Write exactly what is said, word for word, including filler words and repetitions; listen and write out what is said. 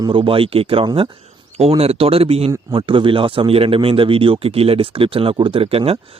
ரூபாய் கேட்குறாங்க. ஓனர் தொடர்பு எண் மற்றும் விலாசம் இரண்டுமே இந்த வீடியோக்கு கீழே டிஸ்கிரிப்ஷனில் கொடுத்துருக்கேங்க.